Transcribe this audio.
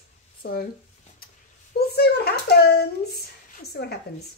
So we'll see what happens. We'll see what happens.